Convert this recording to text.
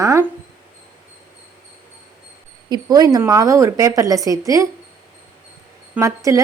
இப்போது இந்த மாவை ஒரு பேப்பரில் சேர்த்து மத்தில்.